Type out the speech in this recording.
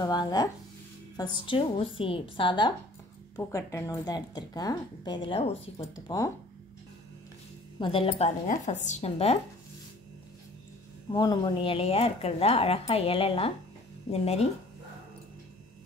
வாங்க, ஃபஸ்ட்டு ஊசி சாதா பூக்கட்டுற நூல் தான் எடுத்திருக்கேன். இப்போ இதில் ஊசி கொத்துப்போம். முதல்ல பாருங்கள், ஃபஸ்ட் நம்ம மூணு மூணு இலையாக இருக்கிறதா அழகாக இலையெல்லாம் இந்தமாரி.